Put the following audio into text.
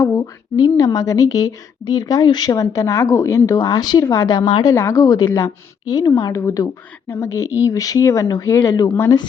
ನಾವು ನಿನ್ನ ಮಗನಿಗೆ ದೀರ್ಘಾಯುಷ್ಯವಂತನಾಗು ಎಂದು ಆಶೀರ್ವಾದ ಮಾಡಲಾಗುವುದಿಲ್ಲ. ಏನು ಮಾಡುವುದು? ನಮಗೆ ಈ ವಿಷಯವನ್ನು ಹೇಳಲು ಮನಸ್ಸಿಲ್ಲ.